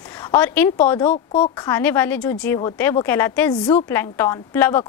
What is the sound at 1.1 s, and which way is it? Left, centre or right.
Speech, centre.